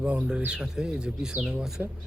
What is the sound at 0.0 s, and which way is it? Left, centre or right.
Speech, right.